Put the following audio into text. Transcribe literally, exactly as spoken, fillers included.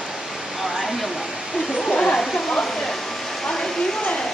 All right. And you'll love it. Cool. Awesome. I if you wanna.